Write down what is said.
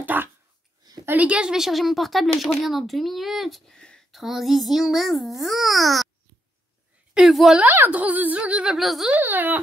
Les gars, je vais charger mon portable et je reviens dans 2 minutes. Transition bazin. Et voilà, transition qui fait plaisir.